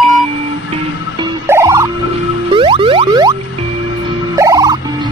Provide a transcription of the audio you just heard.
(no speech)